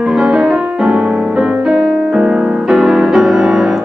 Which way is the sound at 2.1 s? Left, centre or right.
Right.